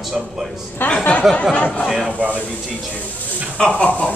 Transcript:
Someplace. Jan will probably be teaching.